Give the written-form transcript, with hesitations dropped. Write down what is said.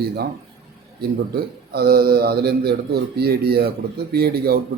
தான் இன்புட்டு. அதை அதுலேருந்து எடுத்து ஒரு பிஐடியை கொடுத்து பிஐடிக்கு அவுட்புட்.